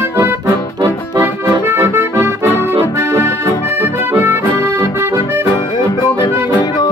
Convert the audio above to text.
He prometido.